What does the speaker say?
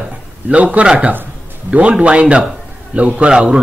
लवकर आटाप. Don't wind up. लवकर आवरू.